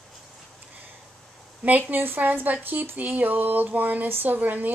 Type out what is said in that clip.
Make new friends, but keep the old. One is silver and the